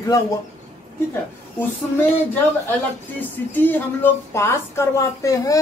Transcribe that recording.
पिघला हुआ, ठीक है। उसमें जब इलेक्ट्रिसिटी हम लोग पास करवाते हैं।